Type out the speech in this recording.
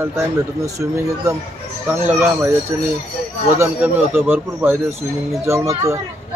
Time भेटत नाही. Swimming एकदम चांगला व्यायाम आहे, याच्याने वजन कमी होतं, भरपूर फायदे स्विमिंगने. जेवणाचं.